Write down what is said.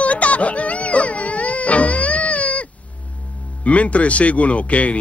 Mentre seguono Kenny